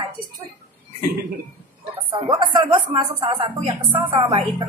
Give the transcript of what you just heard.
Najis cuy. Gue kesel, gue termasuk salah satu yang kesel sama Baim.